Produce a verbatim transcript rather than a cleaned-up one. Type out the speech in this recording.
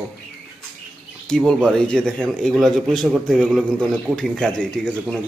কি বলবো আর, এই যে দেখেন এগুলা যে পরিষ্কার করতে হবে, এগুলো কিন্তু অনেক কঠিন কাজই, ঠিক আছে, কোনো।